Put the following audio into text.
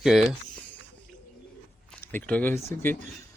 একটু আগে হয়েছে কি,